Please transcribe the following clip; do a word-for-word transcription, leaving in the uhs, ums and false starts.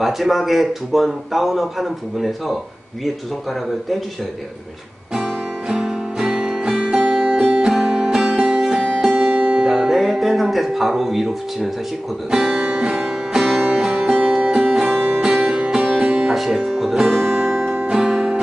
마지막에 두 번 down up 하는 부분에서 위에 두 손가락을 떼주셔야 돼요. 이런 식으로. 그 다음에 뗀 상태에서 바로 위로 붙이면서 C 코드, 다시 F 코드.